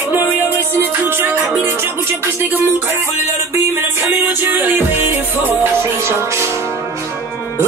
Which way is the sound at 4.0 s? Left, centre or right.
Right.